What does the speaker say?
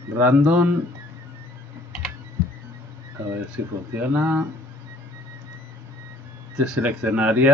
Random. A ver si funciona. Te seleccionaría.